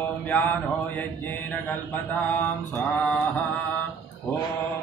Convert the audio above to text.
व्यानो यज्ञेन कल्पतां स्वाहा। ॐ।